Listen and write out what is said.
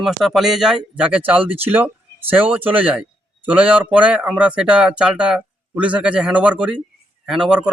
Master পালিয়ে যায়, যাকে চাল দিচ্ছিল সেও চলে যায়। চলে যাওয়ার পরে আমরা সেটা চালটা পুলিশের কাছে হ্যান্ড ওভার করি। Hand over.